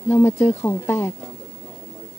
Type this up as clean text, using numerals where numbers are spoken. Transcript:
เรามาเจอของแปลก